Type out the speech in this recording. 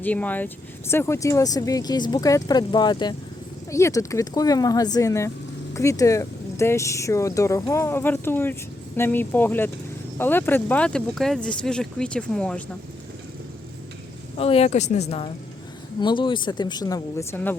Підіймають. Все хотіла собі якийсь букет придбати. Є тут квіткові магазини. Квіти дещо дорого вартують, на мій погляд, але придбати букет зі свіжих квітів можна. Але якось не знаю. Милуюся тим, що на вулиці. На